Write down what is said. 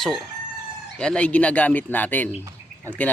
Yan ay ginagamit natin. Ang